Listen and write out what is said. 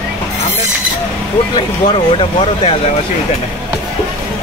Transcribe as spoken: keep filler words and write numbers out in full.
আমরা ফুটলে বড়, ওটা বড় দেওয়া যায়, অসুবিধা নেই।